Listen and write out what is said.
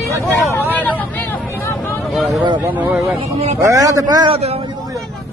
Espérate, espérate.